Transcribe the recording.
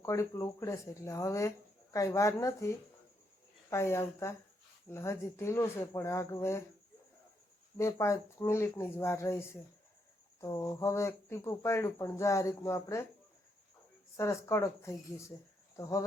કડીપલું ઉખડે છે એટલે હવે કાંઈ વાર નથી પાઈ આવતા, એટલે હજી ઢીલું છે, પણ આગળ 2-5 મિનિટની જ વાર રહી છે. તો હવે એક ટીપું પડ્યું, પણ જો આ રીતનું આપણે સરસ કડક થઈ ગયું છે. તો હવે.